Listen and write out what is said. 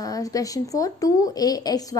Question 4, 2axy.